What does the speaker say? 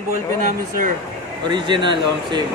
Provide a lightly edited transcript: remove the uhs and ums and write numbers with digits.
Ballpen namin, sir. Original, home safe.